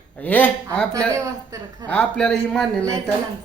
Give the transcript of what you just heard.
हे आपल्या दिवस तर खरा. आपल्याला ही मान्य नाही तर. लय जणांचं.